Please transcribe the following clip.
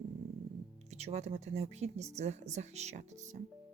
Відчуватимете необхідність захищатися.